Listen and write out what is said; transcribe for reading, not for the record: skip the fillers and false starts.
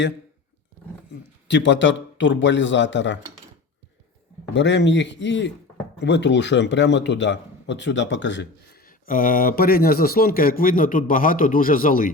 Типа турбалізатора. Беремо їх і витрушуємо прямо туди. От сюди покажи. Передня заслонка, як видно, тут багато дуже золи.